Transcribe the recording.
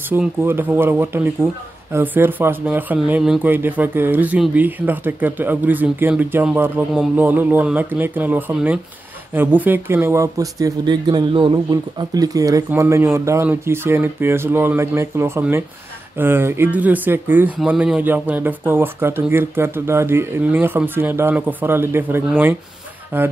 Sonko dafa war a wattandiku faire face bi nga xam ne mi ngi koy def ak régime bi, ndaxte kat ab régime kenn du jàmbaarloog moom. Loolu nag nekk na loo xam ne bu fekkee ne waa Pastef dégg nañ loolu, buñ ko appliqué rek mën nañoo daanu ci seeni pièces. Loolu nag nekk loo xam ne Idrissa Seck mën nañoo jàpp ne daf ko wax kat ngir kat daal di li nga xam si ne daana ko faral di def rek mooy.